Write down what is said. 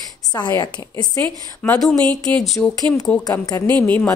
सहायक है। इससे मधुमेह के जोखिम को कम करने में।